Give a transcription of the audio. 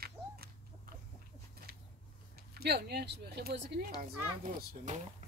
بیا نیش بخی بازی کنی؟ تنظیمان درست شد، نه؟